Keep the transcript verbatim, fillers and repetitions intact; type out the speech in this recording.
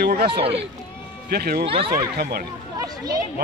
როგორ გასწავლე? ფეხი როგორ გასწავლე თამარი?